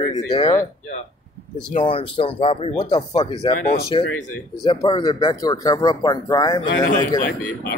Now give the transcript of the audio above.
There? Right? Yeah. It's no longer stolen property. What the fuck is that bullshit? Crazy. Is that part of their backdoor cover-up on crime? And then they it might be. I